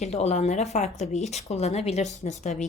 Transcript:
Olanlara farklı bir iç kullanabilirsiniz tabii.